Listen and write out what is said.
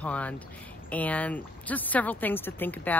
Pond, and just several things to think about.